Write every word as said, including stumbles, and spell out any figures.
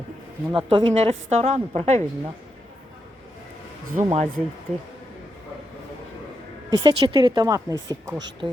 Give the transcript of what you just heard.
Ну, на то він і ресторан, правильно? З ума зійти. п'ятдесят чотири томатний сік коштує.